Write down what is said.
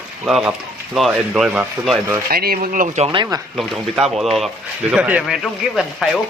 ล่อครับล่อ Android มาสุดล่อ Android ไอ้นี่มึงลงจองไหนมึงอะ ลงจงปิต้าบอลอครับเดี๋ยวส่งให้ อย่ามาต้องคลิปกันไทยโอ้